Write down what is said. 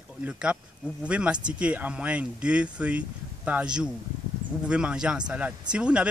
Le cap, vous pouvez mastiquer en moyenne 2 feuilles par jour. Vous pouvez manger en salade. Si vous n'avez